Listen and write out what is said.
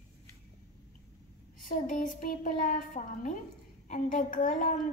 So these people are farming, and the girl on